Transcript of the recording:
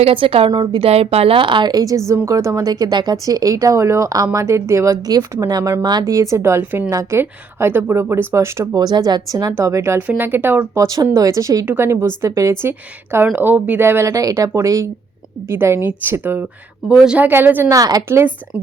গেছে, কারণ ওর বিদায়ের পালা। আর এই যে জুম করে তোমাদেরকে দেখাচ্ছি, এইটা হলো আমাদের দেওয়া গিফট, মানে আমার মা দিয়েছে ডলফিন নাকের। হয়তো পুরোপুরি স্পষ্ট বোঝা যাচ্ছে না, তবে ডলফিন নাকেরটা ওর পছন্দ হয়েছে সেইটুকানি বুঝতে পেরেছি, কারণ ও বিদায় বেলাটা এটা পরেই বিদায় নিচ্ছে। তো বোঝা গেল যে না, অ্যাটলিস্ট।